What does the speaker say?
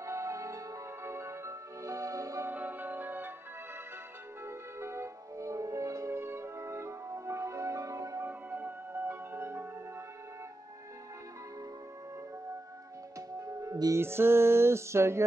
你是学院。